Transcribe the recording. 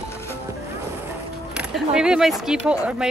Maybe my ski pole or my